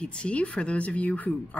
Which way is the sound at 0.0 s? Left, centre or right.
Left.